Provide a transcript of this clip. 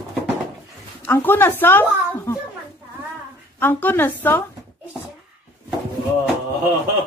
안 꺼냈어? 와, 엄청 많다. 안 꺼냈어? 으쌰. 우와.